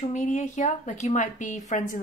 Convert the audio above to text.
Media here. Like you might be friends in